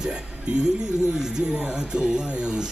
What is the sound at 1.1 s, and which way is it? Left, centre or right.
Speech, centre.